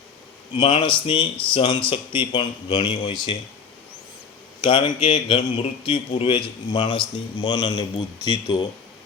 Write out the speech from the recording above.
માણસની સહનશક્તિ પણ ઘણી હોય છે, કારણ કે મૃત્યુ પૂર્વે જ માણસની મન અને બુદ્ધિ તો.